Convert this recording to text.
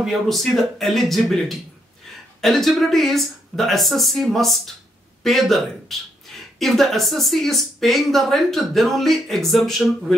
We have to see the eligibility. Eligibility is the assessee must pay the rent. If the assessee is paying the rent, then only exemption will